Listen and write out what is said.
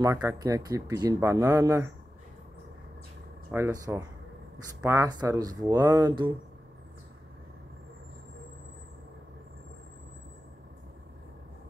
Macaquinho aqui pedindo banana. Olha só, os pássaros voando.